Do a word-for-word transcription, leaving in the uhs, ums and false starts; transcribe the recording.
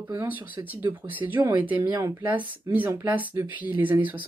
Reposant sur ce type de procédure ont été mis en place, mises en place depuis les années soixante.